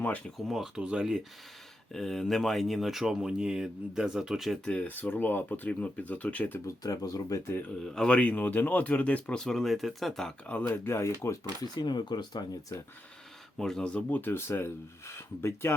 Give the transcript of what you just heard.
Домашніх умовах, то взагалі немає ні на чому, ні де заточити сверло, а потрібно підзаточити, бо треба зробити аварійно один отвір десь просверлити. Це так, але для якогось професійного використання це можна забути, все биття.